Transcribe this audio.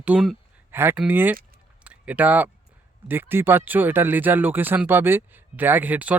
নতুন হ্যাক নিয়ে। এটা দেখতেই পাচ্ছ, এটা লেজার লোকেশান পাবে, ড্র্যাগ হেডশট।